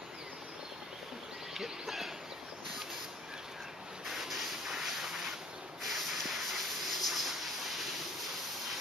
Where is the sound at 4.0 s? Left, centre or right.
Centre.